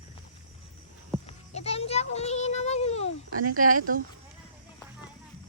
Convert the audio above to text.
Ito MJ, kung hihinaman mo. Ano kaya ito?